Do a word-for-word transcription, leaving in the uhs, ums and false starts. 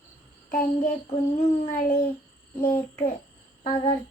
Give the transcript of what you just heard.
തന്റെ കുഞ്ഞുങ്ങളിലേക്ക് പകർത്തുന്നു.